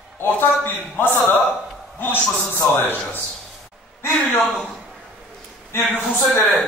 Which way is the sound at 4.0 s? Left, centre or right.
Left.